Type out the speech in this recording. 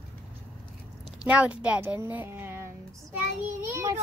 Now it's dead, isn't it? And Daddy,